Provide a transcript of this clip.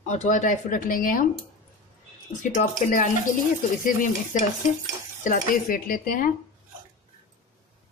और थोड़ा dry fruit रख लेंगे हम उसके टॉप पे लगाने के लिए। तो इसे भी हम इस तरह से चलाते हुए फेंट लेते हैं।